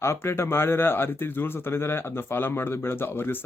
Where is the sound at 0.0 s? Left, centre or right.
Left.